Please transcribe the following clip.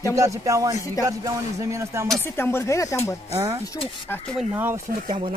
یہِ کر چھُ پٮ۪وان یہِ زٔمیٖنَس تٮ۪مبٕر؟ یُس یہِ تٮ۪مبٕر گٔے نا تٮ۪مبٕر، اَتھ چھُ وۄنۍ ناو اَسہِ تھوٚمُت تٮ۪مبٕر۔